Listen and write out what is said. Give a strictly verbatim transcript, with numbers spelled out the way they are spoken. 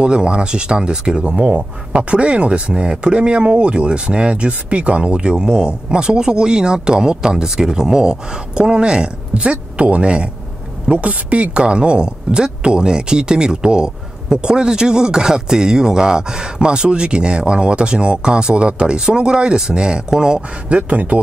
でもお話ししたんですけれども、まあ、プレイのですね、プレミアムオーディオですね、じゅうスピーカーのオーディオも、まあ、そこそこいいなとは思ったんですけれども、このね、Z をね、ろくスピーカーの Z をね、聞いてみると、もうこれで十分かなっていうのが、まあ正直ね、あの私の感想だったり、そのぐらいですね、この Z に搭